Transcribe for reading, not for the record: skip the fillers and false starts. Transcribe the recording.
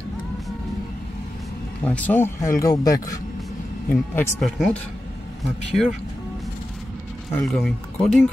Like so. I'll go back in expert mode up here. I'll go in coding.